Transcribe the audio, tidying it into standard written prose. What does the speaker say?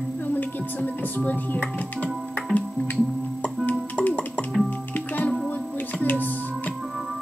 I'm gonna get some of this wood here. Ooh, what kind of wood was this?